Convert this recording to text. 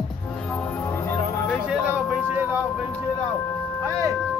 Vem geral, vem geral, vem geral. Aê!